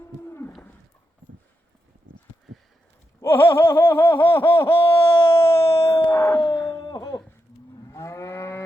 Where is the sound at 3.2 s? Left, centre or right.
Left.